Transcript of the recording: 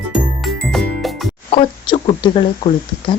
കൊച്ചു കുട്ടികളെ കുളിപ്പിക്കാൻ.